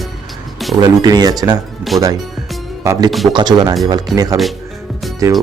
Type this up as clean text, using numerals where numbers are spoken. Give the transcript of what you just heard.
ওগুলো লুটে নিয়ে যাচ্ছে না ভোদাই। পাবলিক বোকাচোদা না যে বাল কিনে খাবে। যে।